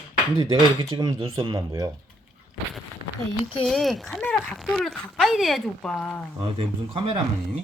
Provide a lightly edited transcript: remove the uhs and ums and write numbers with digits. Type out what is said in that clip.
근데 내가 이렇게 찍으면 눈썹만 보여. 야, 이렇게 카메라 각도를 가까이 대야지, 오빠. 아, 내가 무슨 카메라맨이니?